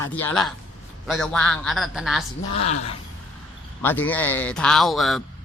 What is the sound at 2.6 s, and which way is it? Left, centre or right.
Speech, left.